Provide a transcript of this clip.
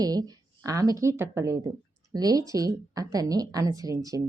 ఆమెకి తప్పలేదు. లేచి అతన్ని అనుసరించింది.